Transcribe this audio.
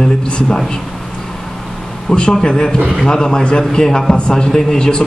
Eletricidade. O choque elétrico nada mais é do que a passagem da energia sobre